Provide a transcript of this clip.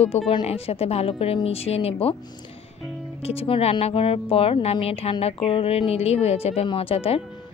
উপকরণ একসাথে ভালো করে মিশিয়ে নেব। কিছুক্ষণ রান্না করার পর নামিয়ে ঠান্ডা করে নিলেই হয়ে যাবে মজাদার।